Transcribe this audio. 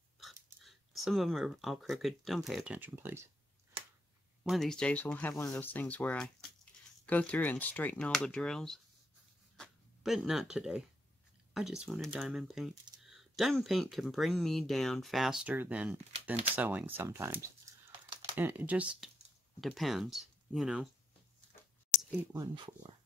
Some of them are all crooked. Don't pay attention, please. One of these days we'll have one of those things where I go through and straighten all the drills. But not today. I just want to diamond paint. Diamond paint can bring me down faster than sewing sometimes. And it just depends, you know. It's 814.